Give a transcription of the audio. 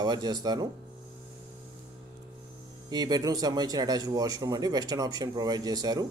Cover చేస్తాను. ఈ బెడ్రూమ్కి సంబంధించిన అటాచ్డ్ వాష్రూమ్ అండి. Western option provide చేశారు.